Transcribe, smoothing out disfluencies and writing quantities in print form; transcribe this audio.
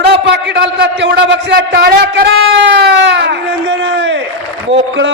पाकिट आलं तेवढं बक्षीस, टाळ्या करा. अभिनंदन आहे. मोकळं.